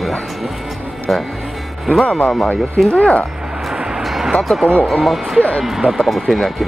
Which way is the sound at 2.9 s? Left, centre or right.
Left.